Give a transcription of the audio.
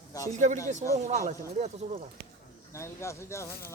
শিলকা পিটিকে ছোট হোনা হালাইছে না, এত ছোট না। নাইল গাছ।